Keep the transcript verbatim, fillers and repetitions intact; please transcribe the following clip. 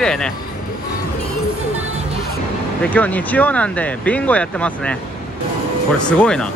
麗ね。で、今日日曜なんでビンゴやってますね。これすごいな。